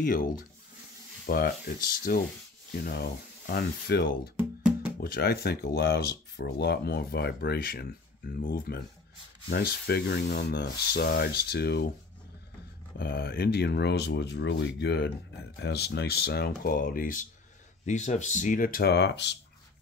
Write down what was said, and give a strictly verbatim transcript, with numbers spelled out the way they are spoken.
Sealed, but it's still, you know, unfilled, which I think allows for a lot more vibration and movement. Nice figuring on the sides too. Uh, Indian rosewood's really good. It has nice sound qualities. These have cedar tops.